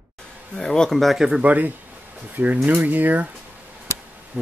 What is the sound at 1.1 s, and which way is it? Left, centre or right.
Speech, centre.